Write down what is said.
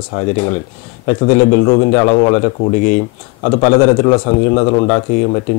സാഹചര്യങ്ങളിൽ രക്തത്തിലെ ബിലിറൂബിൻ്റെ അളവ് വളരെ കൂടുകയും അത് പലതരത്തിലുള്ള സങ്കീർണതകൾ ഉണ്ടാക്കുകയും മറ്റും.